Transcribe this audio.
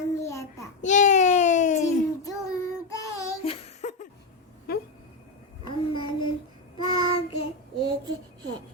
이야다. 예. 징동댕. 엄마는 빠게 얘기해.